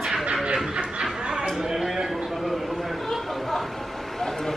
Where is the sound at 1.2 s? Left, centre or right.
Right.